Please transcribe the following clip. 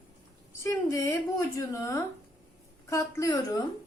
Şimdi bu ucunu katlıyorum.